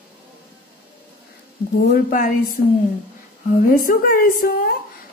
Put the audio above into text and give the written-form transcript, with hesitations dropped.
ગોળ પાડીશું. હવે શું કરીશું?